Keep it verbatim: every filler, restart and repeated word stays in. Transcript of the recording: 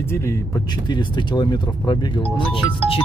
Под четыреста километров пробега у вас. Ну,